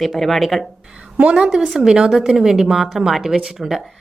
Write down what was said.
പരിപാടികൾ. മൂന്നാം ദിവസം വിനോദത്തിനു വേണ്ടി മാത്രം മാറ്റിവെച്ചിട്ടുണ്ട്.